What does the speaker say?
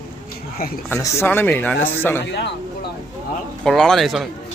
അനസാണ് main, അനസാണ് കൊള്ളാള, നൈസാണ്.